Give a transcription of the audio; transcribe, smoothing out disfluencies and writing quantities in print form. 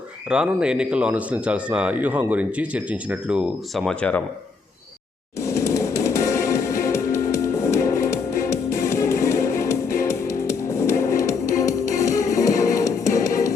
రానున్న ఎన్నికల్లో అనుసరించాల్సిన వ్యూహం గురించి చర్చించినట్లు సమాచారం.